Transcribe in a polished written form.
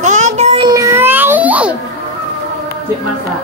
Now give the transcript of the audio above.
Cek masak.